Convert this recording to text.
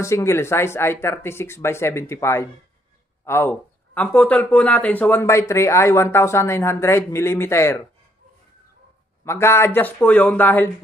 Single size ay 36 by 75. Oh. Ang putol po natin sa 1 by 3 ay 1900 mm. Mag-a-adjust po yon dahil